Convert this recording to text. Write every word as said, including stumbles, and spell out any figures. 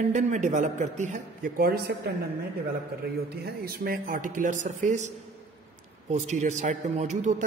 Tendon में develop करती है, ये क्वाड्रिसेप टेंडन में डेवलप कर रही होती है। इसमें articular surface posterior side पे मौजूद होता है।